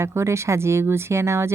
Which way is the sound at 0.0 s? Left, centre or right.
Right.